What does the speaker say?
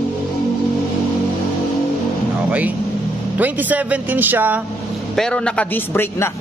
Okay. 2017 siya, pero naka-disc brake na.